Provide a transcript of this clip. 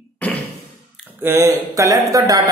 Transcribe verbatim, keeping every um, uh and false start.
Collect the data.